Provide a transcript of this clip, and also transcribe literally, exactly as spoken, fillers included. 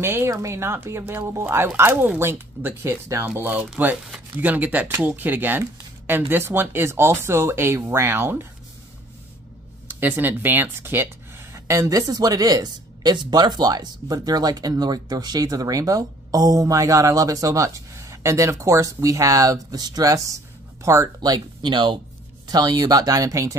May or may not be available. I, I will link the kits down below, but you're gonna get that toolkit again. And this one is also a round. It's an advanced kit. And this is what it is. It's butterflies, but they're like in the, the shades of the rainbow. Oh my God, I love it so much. And then of course we have the stress part, like, you know, telling you about diamond painting.